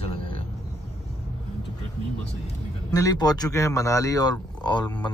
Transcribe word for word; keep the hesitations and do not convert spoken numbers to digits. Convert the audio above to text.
चला जाएगा। तो ट्रक नहीं, बस है निकल। फाइनली पहुंच चुके हैं मनाली और और।